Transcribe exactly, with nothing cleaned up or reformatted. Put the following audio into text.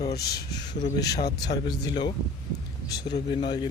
সুরভি সাত সার্ভিস দিলেও সুরভি নয়।